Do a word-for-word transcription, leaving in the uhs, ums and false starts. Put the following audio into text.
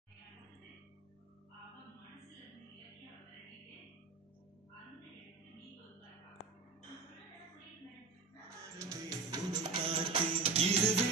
கொடுத்துட்டு அவன் மனசுல இருந்து இலக்கியாவை விரட்டிட்டு அந்த இடத்துக்கு நீ பொறுப்பா இருப்பா. நீ சொல்றதெல்லாம் புரியுது மேடம். உன்னை பார்த்தேன். இரு.